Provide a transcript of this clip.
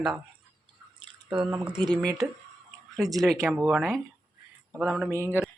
ഉണ്ടോ? അപ്പോൾ നമുക്ക് തിരുമ്മിയിട്ട് ഫ്രിഡ്ജിൽ വെക്കാൻ പോവുകയാണേ. അപ്പോൾ നമ്മുടെ മീൻ കറി.